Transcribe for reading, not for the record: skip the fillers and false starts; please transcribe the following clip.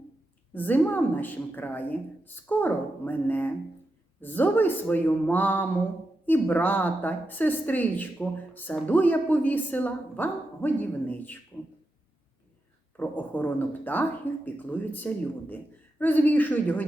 Зима в нашім краї скоро мине. Зови свою маму і брата, й сестричку, в саду я повісила вам годівничку. Про охорону птахів піклуються люди, розвішують.